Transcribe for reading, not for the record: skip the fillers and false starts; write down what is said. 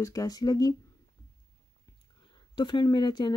कैसी लगी। तो फ्रेंड मेरा चैनल।